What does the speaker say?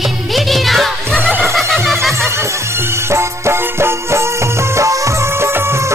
धिधिना।